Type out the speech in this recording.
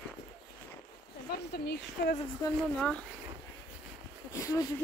Najbardziej to mi ich szkoda ze względu na takich ludzi.